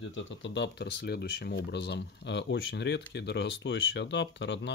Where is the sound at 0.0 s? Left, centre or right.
Left.